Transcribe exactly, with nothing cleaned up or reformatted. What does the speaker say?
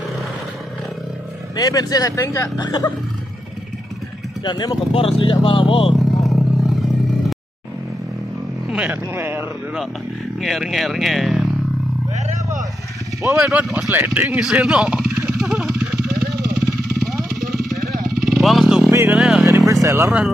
Nih bensin setting, Cak. Dan ini mau kebor sejak malam mau. Mer mer, no. Nger nger nger. Woi woi, don sliding sih no. Bang Stupi kan ya, jadi freestyler lah.